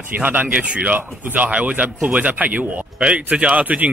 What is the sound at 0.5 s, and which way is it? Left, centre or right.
Speech, right.